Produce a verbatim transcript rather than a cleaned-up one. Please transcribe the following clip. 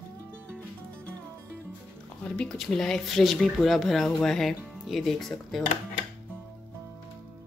और भी कुछ मिला है, फ्रिज भी पूरा भरा हुआ है, ये देख सकते हो।